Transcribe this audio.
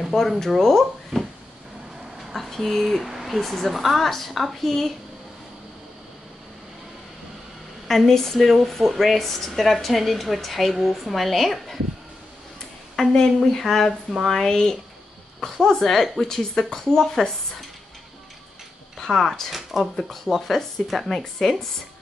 Bottom drawer, a few pieces of art up here, and this little footrest that I've turned into a table for my lamp. And then we have my closet, which is the cloffice part of the cloffice, if that makes sense.